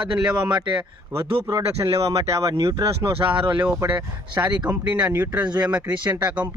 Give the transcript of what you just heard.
ઉત્પાદન લેવા માટે, વધુ પ્રોડક્શન લેવા માટે આવા ન્યુટ્રન્સનો સહારો લેવો પડે. સારી કંપનીના ન્યુટ્રન્સ જો એમાં ક્રિસેન્ટા કંપની.